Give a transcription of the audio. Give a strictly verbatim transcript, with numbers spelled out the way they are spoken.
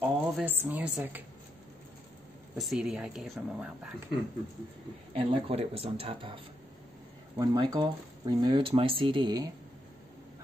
All this music. The C D I gave him a while back. And look what it was on top of. When Michael removed my C D,